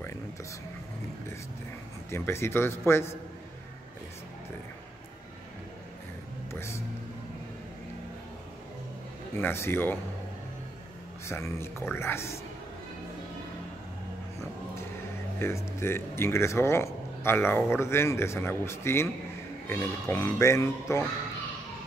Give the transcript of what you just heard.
Bueno, entonces, un tiempecito después, pues nació San Nicolás, ¿no? Ingresó a la orden de San Agustín en el convento.